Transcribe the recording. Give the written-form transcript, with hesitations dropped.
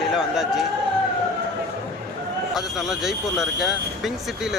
வந்தாச்சு. ராஜஸ்தானில் ஜெய்ப்பூரில் இருக்க பிங்க் சிட்டியில்.